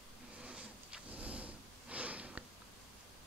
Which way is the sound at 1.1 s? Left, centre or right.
Right.